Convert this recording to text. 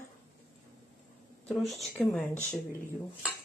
Трошечки менше вілью.